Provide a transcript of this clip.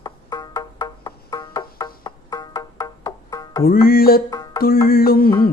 உள்ளத்துள்ளும்.